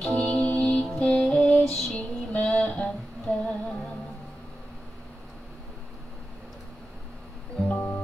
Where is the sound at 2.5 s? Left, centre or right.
Centre.